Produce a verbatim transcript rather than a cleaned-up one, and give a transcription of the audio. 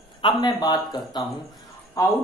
अब मैं बात करता हूं आउट।